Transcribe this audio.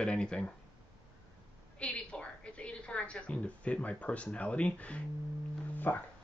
Anything. 84. It's 84 inches. To fit my personality? Fuck.